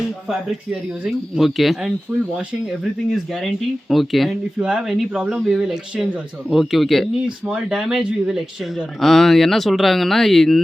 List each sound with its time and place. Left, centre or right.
1.4 s speech: centre
3.1 s speech: centre
4.5 s speech: right
4.9 s speech: centre
7.5 s speech: centre
9.0 s speech: centre